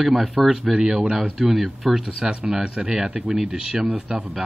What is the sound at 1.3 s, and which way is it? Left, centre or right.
Speech, centre.